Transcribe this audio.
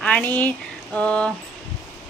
आणि.